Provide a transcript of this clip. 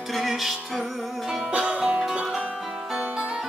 Triste.